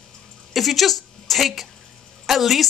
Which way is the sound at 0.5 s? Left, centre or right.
Centre.